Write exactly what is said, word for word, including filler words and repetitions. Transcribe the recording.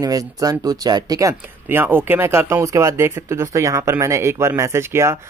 Invitation to chat, ठीक है। तो यहाँ ओके मैं करता हूँ। उसके बाद देख सकते हो दोस्तों यहाँ पर मैंने एक बार मैसेज किया।